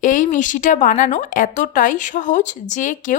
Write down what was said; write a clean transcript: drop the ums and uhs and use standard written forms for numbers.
এই মিষ্টিটা বানানো এতটাই সহজ যে কেউ